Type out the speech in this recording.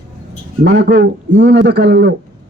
మనకు ఈ మధ్య కాలంలో.